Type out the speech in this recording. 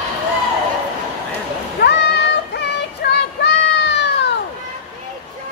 Go, Petra, go!